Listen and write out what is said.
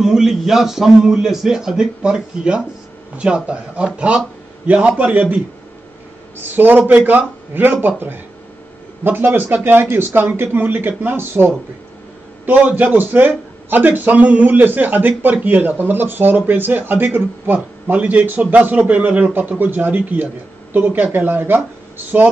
मूल्य या सममूल्य से अधिक पर किया जाता है। अर्थात यहां पर यदि 100 रुपए का ऋण पत्र है, मतलब इसका क्या है कि उसका अंकित मूल्य कितना, 100 रुपए, तो जब उससे अधिक सममूल्य से अधिक पर किया जाता, मतलब 100 रुपए से अधिक पर, मान लीजिए 110 रुपए में ऋण पत्र को जारी किया गया, तो वो क्या कहलाएगा, 100।